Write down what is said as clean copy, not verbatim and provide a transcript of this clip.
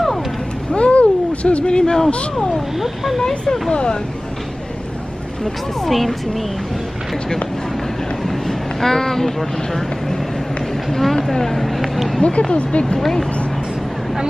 Oh, it says Minnie Mouse. Oh, look how nice it looks. Looks the same to me. Thanksgiving. Are concerned. Not that look at those big grapes. I'm